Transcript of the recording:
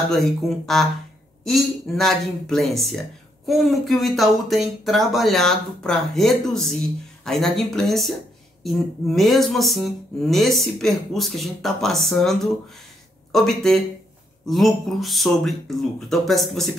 Aí com a inadimplência. Como que o Itaú tem trabalhado para reduzir a inadimplência e mesmo assim, nesse percurso que a gente está passando, obter lucro sobre lucro. Então peço que você